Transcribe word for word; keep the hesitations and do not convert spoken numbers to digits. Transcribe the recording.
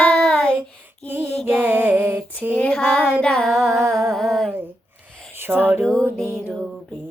কি গেছে হারায় স্মরণের।